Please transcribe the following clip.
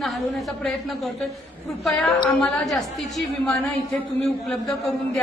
हलवण्याचा प्रयत्न करतोय. कृपया आम्हाला जास्तीची विमानं इथे तुम्ही उपलब्ध करून द्या.